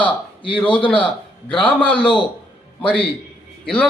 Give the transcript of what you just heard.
ఈ రోజున గ్రామాల్లో మరి ఇళ్ళ.